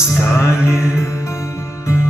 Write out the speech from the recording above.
Стане.